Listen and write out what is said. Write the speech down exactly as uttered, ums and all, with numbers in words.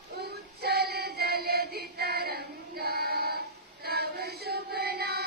उच्छल जलधि तरंगा, तव शुभ।